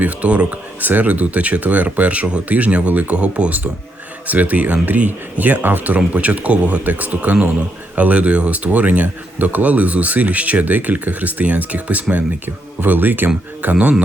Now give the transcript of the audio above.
Вівторок, середу та четвер першого тижня Великого посту. Святий Андрій є автором початкового тексту канону, але до його створення доклали зусиль ще декілька християнських письменників. Великим канон.